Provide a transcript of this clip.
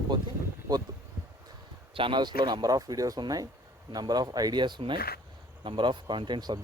పోతే వద్దు. ఛానల్స్లో number of videos ఉన్నాయి, number of ideas ఉన్నాయి, number of content.